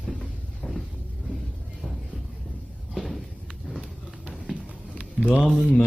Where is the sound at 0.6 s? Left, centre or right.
Centre.